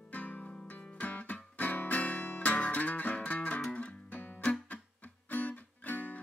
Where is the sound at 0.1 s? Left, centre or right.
Left.